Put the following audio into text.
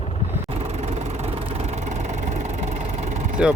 Все.